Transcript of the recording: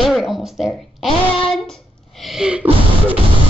Very almost there. And